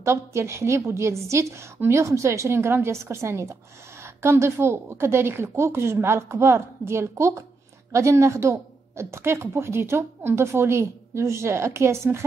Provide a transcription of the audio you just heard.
بالضبط ديال الحليب وديال الزيت، و125 غرام ديال السكر سنيده. كنضيفوا كذلك الكوك، جوج معالق كبار ديال الكوك. غادي ناخذوا الدقيق بوحديتو ونضيفوا ليه جوج اكياس من.